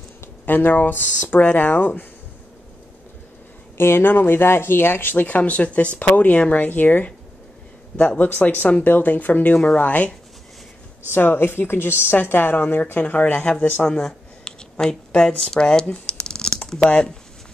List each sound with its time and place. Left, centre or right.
0.5 s speech: left
3.7 s speech: left
8.2 s speech: left
11.1 s a woman's voice: left
13.8 s speech: centre
15.9 s computer keyboard: centre